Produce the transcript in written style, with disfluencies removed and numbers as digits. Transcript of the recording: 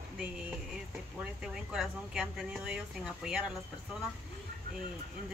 Por este buen corazón que han tenido ellos en apoyar a las personas. En